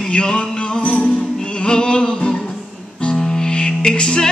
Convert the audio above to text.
Your nose. Except.